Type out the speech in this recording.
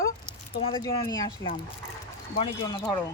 তোমাদের জন্য নিয়ে আসলাম, বনির জন্য ধরো।